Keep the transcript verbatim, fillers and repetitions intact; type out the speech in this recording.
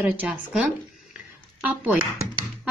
Răcească. Apoi